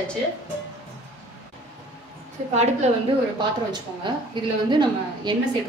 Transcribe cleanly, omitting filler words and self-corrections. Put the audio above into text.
So இப்போ அடுப்பில் வந்து ஒரு பாத்திரம் வச்சுக்கோங்க. இதில் வந்து நம்ம எண்ணெய் சேர்க்க.